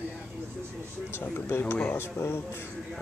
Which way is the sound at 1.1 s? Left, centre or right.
Left.